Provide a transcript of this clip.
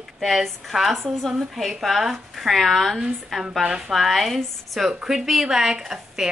There's castles on the paper, crowns and butterflies. So it could be like a